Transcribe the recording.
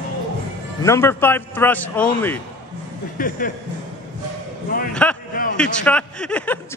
Number 5 thrust only. He tried.